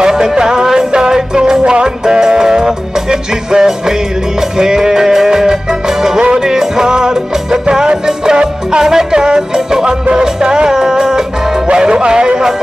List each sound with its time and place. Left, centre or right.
0.0 s music: centre